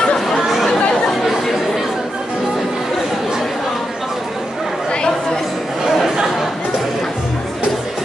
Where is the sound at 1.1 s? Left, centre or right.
Centre.